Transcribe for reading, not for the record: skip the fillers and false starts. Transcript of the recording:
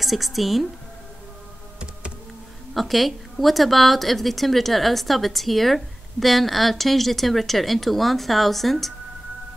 16. Okay, what about if the temperature, I'll stop it here, then I'll change the temperature into 1000.